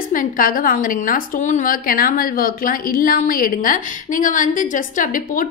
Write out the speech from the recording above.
இன்வெஸ்ட்மெண்ட்காக வாங்குறீங்கன்னா stone work, enamel ஒர்க்லாம் இல்லாமல் எடுங்க. நீங்கள் வந்து ஜஸ்ட் அப்படியே போட்டு.